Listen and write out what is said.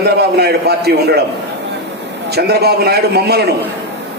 Chandrababu Naidu party ఉండడం, చంద్రబాబు నాయుడు మమ్మలను.